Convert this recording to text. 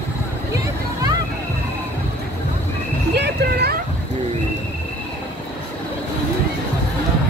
Dietro là? Dietro là? Sì.